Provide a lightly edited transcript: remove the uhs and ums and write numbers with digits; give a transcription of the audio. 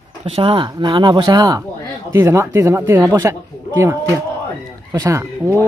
Poj sab na, na poj sab. Tig no, tig no, tig no poj sab. Tig mas, tig. Poj sab.